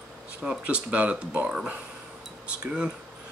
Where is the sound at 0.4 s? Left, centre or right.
Centre.